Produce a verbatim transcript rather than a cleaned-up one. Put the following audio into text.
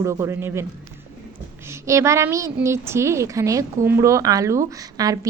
গুঁড়ো করে নেবেন। এবার আমি নিচ্ছি এখানে কুমড়ো, আলু আর।